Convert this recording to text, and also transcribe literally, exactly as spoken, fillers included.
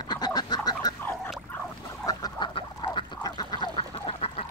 (no speech)